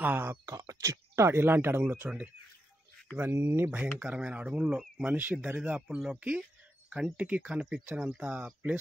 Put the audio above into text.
చిట్ట ఇలాంటి అడవుల్లో చూడండి, ఇవన్నీ భయంకరమైన అడవుల్లో మనిషి దరిదాపుల్లోకి కంటికి కనిపించినంత ప్లేస్.